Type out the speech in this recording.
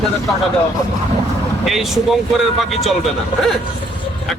টাকা দেওয়া হবে। এই শুভঙ্করের ফাঁকি চলবে না। হ্যাঁ।